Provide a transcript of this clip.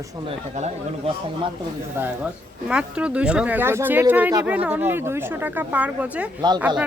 সুন্দর একটা কালার। এগুলো গজ থাকে মাত্র 200 টাকা গজ। মাত্র 200 টাকা গজ। যেটাই নেবেন অনলি 200 টাকা পার গজে। লাল কালার।